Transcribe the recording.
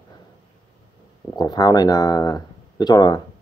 Quả phao này là cứ cho là.